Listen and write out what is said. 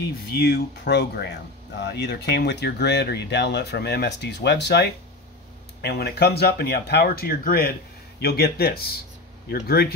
View program. Either came with your grid or you download it from MSD's website. And when it comes up and you have power to your grid, you'll get this. Your grid